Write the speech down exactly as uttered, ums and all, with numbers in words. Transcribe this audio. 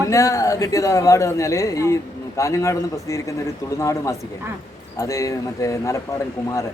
പിന്നെ കിട്ടിയത് അവാർഡ് പറഞ്ഞാൽ ഈ കാഞ്ഞങ്ങാട് നിന്ന് പ്രസിദ്ധീകരിക്കുന്ന ഒരു തുളുനാട് മാസിക, അത് മറ്റേ നലപ്പാടൻ കുമാരൻ.